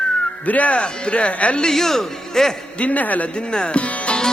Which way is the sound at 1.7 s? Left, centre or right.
Centre.